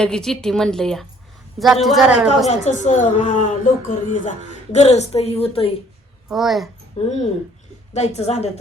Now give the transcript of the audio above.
लगेच येते म्हणलं या. जाते जरा वेळ बसते. लवकर ये जा, गरज तर होतय. होय. जायचं झालं.